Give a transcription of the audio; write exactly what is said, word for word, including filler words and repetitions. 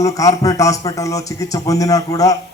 Corporate హాస్పిటల్లో చికిత్స పొందినా కూడా.